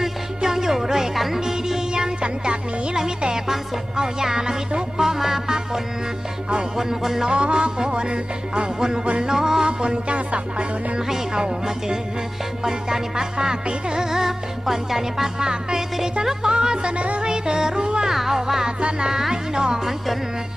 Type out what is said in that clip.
จงอยู่ด้วยกันดีๆยามฉันจากนี้และมีแต่ความสุขเอาอย่าละมีทุกข์เข้ามาปะปนเอาคนคนน้อคนเอาคนคนน้อคนจังสับปะดนให้เขามาเจอก่อนจะนิพัดภาคไปเธอก่อนจะนิพัดภาคไปเธอดิฉันขอเสนอให้เธอรู้ว่าเอาวาสนาอีน้องมันจน